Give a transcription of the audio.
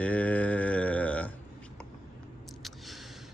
Yeah.